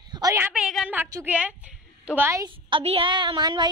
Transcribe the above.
और यहाँ पे एक रन भाग चुके हैं। तो गाइस अभी है अमान भाई।